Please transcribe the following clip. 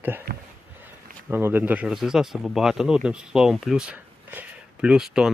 Ну, один дуже розв'язався, бо багато, ну, одним словом, плюс тонна.